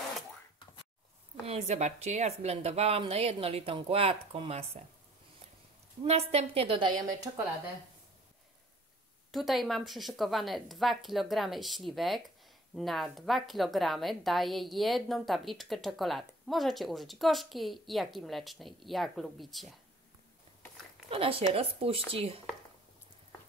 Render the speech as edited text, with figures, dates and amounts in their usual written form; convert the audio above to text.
No i zobaczcie, ja zblendowałam na jednolitą, gładką masę. Następnie dodajemy czekoladę. Tutaj mam przyszykowane 2 kg śliwek. Na 2 kg daję jedną tabliczkę czekolady. Możecie użyć gorzkiej, jak i mlecznej, jak lubicie. Ona się rozpuści.